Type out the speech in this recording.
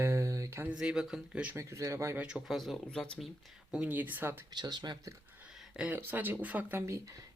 Kendinize iyi bakın. Görüşmek üzere. Bay bay. Çok fazla uzatmayayım. Bugün 7 saatlik bir çalışma yaptık. Sadece ufaktan bir